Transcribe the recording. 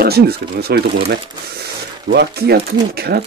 らしいんですけどね、そういうところね。脇役のキャラ